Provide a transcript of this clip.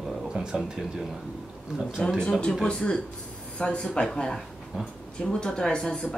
我看3天这样啊。3天到5天。全部是三四百块啦。啊？全部做得来三四百。